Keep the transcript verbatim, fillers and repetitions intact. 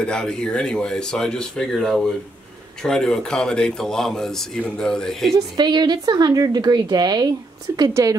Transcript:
Out of here anyway, so I just figured I would try to accommodate the llamas even though they hate I just me. figured it's a hundred degree day. It's a good day to